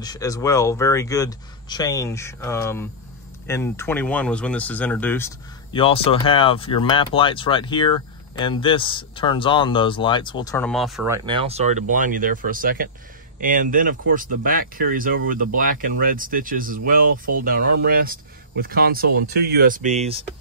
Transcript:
As well, very good change. In 21 was when this is introduced. You also have your map lights right here, and this turns on those lights. We'll turn them off for right now. Sorry to blind you there for a second. And then, of course, the back carries over with the black and red stitches as well. Fold down armrest with console and two USBs.